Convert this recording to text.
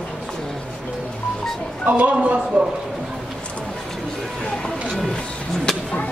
الله أكبر.